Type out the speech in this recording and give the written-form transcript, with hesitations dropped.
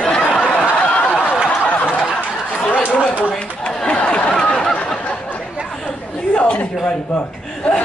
All right, you for me. You all need to write a book.